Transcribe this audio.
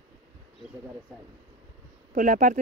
Por la parte.